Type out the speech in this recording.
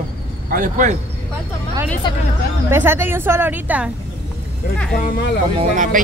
Ah, después. Ahorita que me pesa. Pesate de un solo ahorita. Pero estaba mala. Como unas